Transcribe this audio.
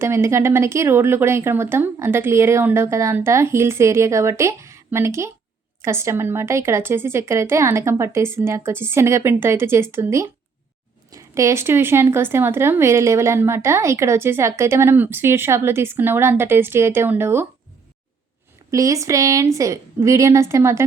ఎందుకంటే మనకి రోడ్లు కూడా ఇక్కడ మొత్తం అంత క్లియర్గా ఉండవు కదా, అంత హీల్స్ ఏరియా కాబట్టి మనకి కష్టం అనమాట. ఇక్కడ వచ్చేసి చక్కెర అయితే ఆనకం పట్టేస్తుంది. అక్క వచ్చేసి శనగపిండితో అయితే చేస్తుంది. టేస్ట్ విషయానికి వస్తే మాత్రం వేరే లెవెల్ అనమాట. ఇక్కడ వచ్చేసి అక్క అయితే మనం స్వీట్ షాప్లో తీసుకున్నా కూడా అంత టేస్టీ అయితే ఉండవు. Please friends, video నచ్చితే మాత్రం.